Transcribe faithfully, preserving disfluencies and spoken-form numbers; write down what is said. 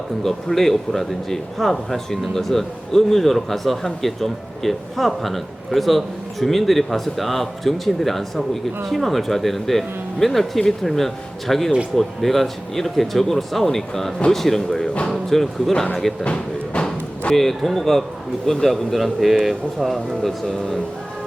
같은 거 플레이오프라든지 화합을 할 수 있는 것은 의무적으로 가서 함께 좀 이렇게 화합하는, 그래서 주민들이 봤을 때 아, 정치인들이 안 싸우고 이게 희망을 줘야 되는데 맨날 티비 틀면 자기 놓고 내가 이렇게 적으로 싸우니까 더 싫은 거예요. 저는 그걸 안 하겠다는 거예요. 제 동호갑 유권자분들한테 호소하는 것은.